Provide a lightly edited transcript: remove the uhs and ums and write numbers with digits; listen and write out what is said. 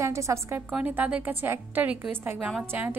চ্যানেলটি সাবস্ক্রাইব করেনি তাদের কাছে একটা রিকোয়েস্ট থাকবে, আমার চ্যানেলটি।